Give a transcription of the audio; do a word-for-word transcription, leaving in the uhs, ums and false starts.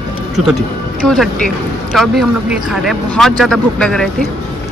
Two thirty. Two thirty. तो अभी हम लोग ये खा रहे हैं, बहुत ज़्यादा भूख लग रही थी।